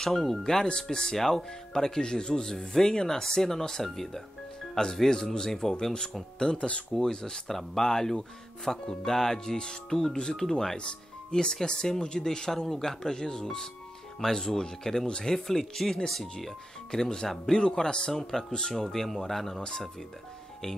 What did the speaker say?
Um lugar especial para que Jesus venha nascer na nossa vida. Às vezes nos envolvemos com tantas coisas, trabalho, faculdade, estudos e tudo mais, e esquecemos de deixar um lugar para Jesus. Mas hoje queremos refletir nesse dia, queremos abrir o coração para que o Senhor venha morar na nossa vida. Em